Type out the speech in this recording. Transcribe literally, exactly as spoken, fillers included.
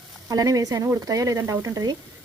అలానే వేసాను, ఉడుకుతాయో లేదని డౌట్ ఉంటుంది.